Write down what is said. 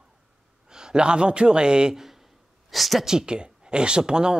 Leur aventure est statique et cependant